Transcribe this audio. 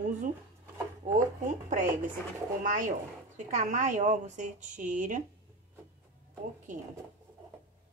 Ou com prego. Esse aqui ficou maior. Se ficar maior, você tira um pouquinho.